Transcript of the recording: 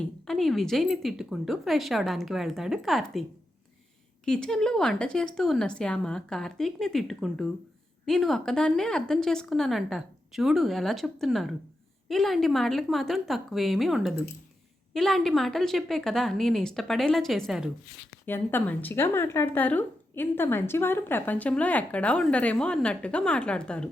అని విజయ్ని తిట్టుకుంటూ ఫ్రెష్ అవడానికి వెళ్తాడు కార్తీక్. కిచెన్లో వంట చేస్తూ ఉన్న శ్యామ కార్తీక్ని తిట్టుకుంటూ, నేను ఒక్కదాన్నే అర్థం చేసుకున్నానంట, చూడు ఎలా చెప్తున్నారు. ఇలాంటి మాటలకు మాత్రం తక్కువేమీ ఉండదు. ఇలాంటి మాటలు చెప్పే కదా నేను ఇష్టపడేలా చేశారు. ఎంత మంచిగా మాట్లాడతారు, ఇంత మంచివారు ప్రపంచంలో ఎక్కడా ఉండరేమో అన్నట్టుగా మాట్లాడతారు.